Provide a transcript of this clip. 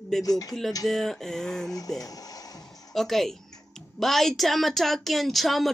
Baby Opila there, and bam. Okay. Bye, Tamataki and Chama.